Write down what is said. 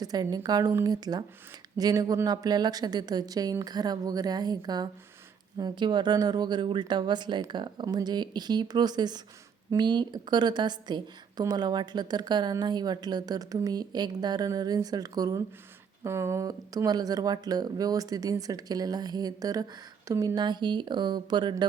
साईडने काढून घेतला, जेणेकरून आपल्या लक्षात येतं चेन खराब वगैरे आहे का किंवा रनर वगैरे उलटा बसला आहे का. म्हणजे ही प्रोसेस मी करत असते. तुम्हाला वाटलं तर करा, नाही वाटलं तर तुम्ही एकदा रनर इन्सर्ट करून तुम्हाला जर वाटलं व्यवस्थित इन्सर्ट केलेलं आहे तर तुम्ही नाही परत.